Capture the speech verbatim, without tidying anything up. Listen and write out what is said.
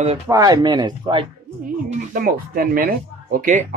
Five minutes, like the most ten minutes. Okay.